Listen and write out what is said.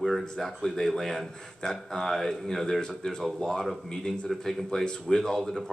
Where exactly they land. That, there's a lot of meetings that have taken place with all the departments.